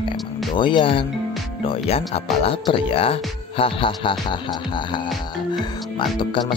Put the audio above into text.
Emang doyan. Doyan apa lapar ya? Hahaha. Mantep kan Mas?